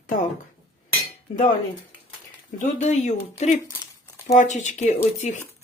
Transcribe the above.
Так, далі додаю 3 пачечки оцих.